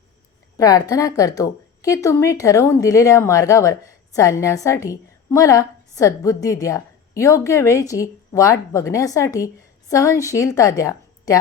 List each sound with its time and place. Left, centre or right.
0.5 s a woman's voice: centre